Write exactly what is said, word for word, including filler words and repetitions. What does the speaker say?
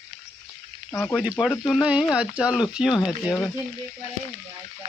આમાં કોઈ દી પડતું નહીં, આજ ચાલુ થયું હે તે હવે. એક વાર આવ્યું.